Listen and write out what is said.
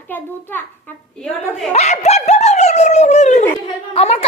একটা দুটা। আমার।